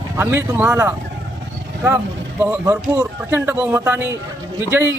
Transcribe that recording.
आम्ही तुम्हाला का भरपूर प्रचंड बहुमताने विजयी.